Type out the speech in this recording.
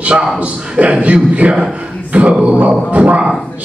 Thomas, and you can go LeBron.